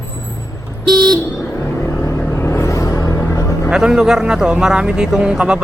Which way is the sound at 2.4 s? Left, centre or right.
Left.